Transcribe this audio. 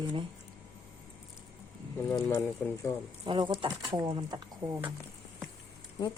ไหม มันคนชอบ แล้วเราก็ตัดคอมันตัดคอมัน นี่